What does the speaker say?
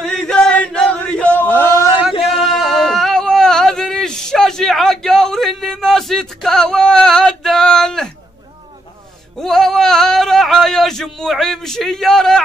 إذا النغر يا وادري الشجع قور اللي ما ستقوادا وورع يجمع مشي.